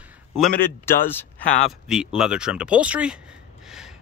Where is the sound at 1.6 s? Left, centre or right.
Centre.